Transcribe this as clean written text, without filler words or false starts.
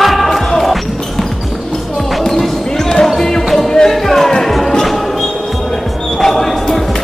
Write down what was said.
Piłką, piłką, więcej!